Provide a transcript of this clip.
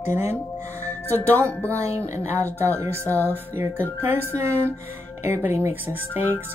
Didn't. So don't blame and out of doubt yourself. You're a good person. Everybody makes mistakes.